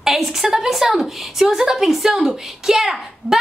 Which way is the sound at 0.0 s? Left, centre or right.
Centre.